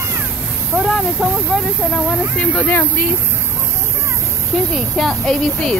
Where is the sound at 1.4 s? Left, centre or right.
Centre.